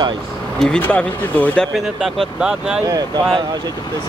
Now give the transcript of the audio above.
De 20 a 22, dependendo da quantidade, né? Aí é, dá pra ajeita o preço.